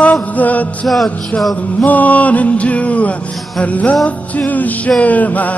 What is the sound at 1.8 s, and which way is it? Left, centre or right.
Music, left.